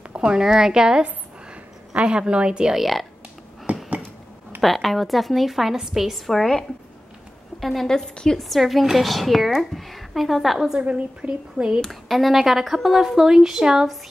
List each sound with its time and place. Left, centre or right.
0.2 s speech: centre
2.7 s a woman's voice: centre
3.7 s a sound: right
4.6 s a woman's voice: centre
7.6 s a woman's voice: centre
10.8 s speech: right
11.8 s speech: centre